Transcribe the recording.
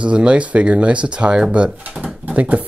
This is a nice figure, nice attire, but I think the